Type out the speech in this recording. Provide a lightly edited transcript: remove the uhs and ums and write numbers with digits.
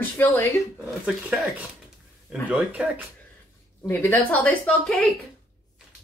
Filling. It's a cake. Enjoy cake. Maybe that's how they spell cake.